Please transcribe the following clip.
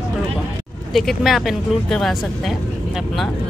रुको, टिकट में आप इंक्लूड करवा सकते हैं अपना।